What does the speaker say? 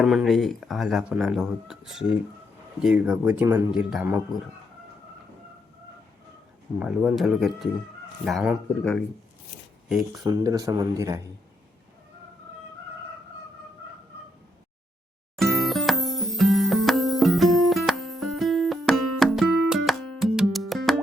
मंडळी, आज आपण आलो आहोत श्री देवी भगवती मंदिर धामापूर, मालवण तालुक्यातील धामापूर गावी एक सुंदर असं मंदिर आहे.